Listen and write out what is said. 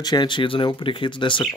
Tinha tido, né, um periquito dessa cor.